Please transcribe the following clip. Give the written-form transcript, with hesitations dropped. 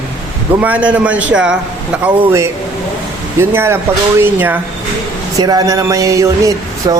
Gumana naman siya, nakauwi. Yun nga lang, pag uwi niya, sira na naman yung unit. So,